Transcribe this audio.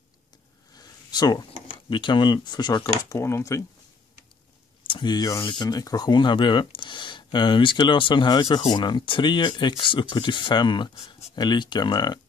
Så, vi kan väl försöka oss på någonting. Vi gör en liten ekvation här bredvid. Vi ska lösa den här ekvationen. 3x upphöjt till 5 är lika med